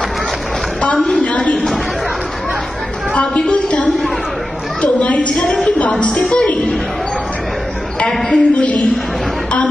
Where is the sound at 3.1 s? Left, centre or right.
Left.